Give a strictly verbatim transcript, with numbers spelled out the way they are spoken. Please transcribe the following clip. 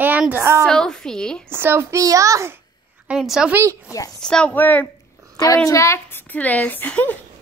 And um, Sophie. Sophia. I mean Sophie. Yes. So we're doing. I object to this.